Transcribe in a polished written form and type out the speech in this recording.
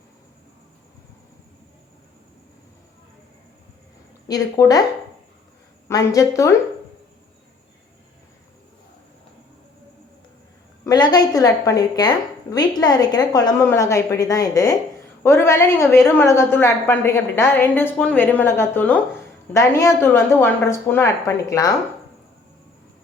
இது கூட மஞ்சத்தூள், மிளகாய்த்தூள் ஆட் பண்ணியிருக்கேன். வீட்டில் அரைக்கிற குழம்பு மிளகாய் பொடி தான் இது. ஒருவேளை நீங்கள் வெறும் மிளகாத்தூள் ஆட் பண்ணுறீங்க அப்படின்னா 2 ஸ்பூன் வெறும் மிளகாத்தூளும் தனியாத்தூள் வந்து 1.5 ஸ்பூனும் ஆட் பண்ணிக்கலாம்.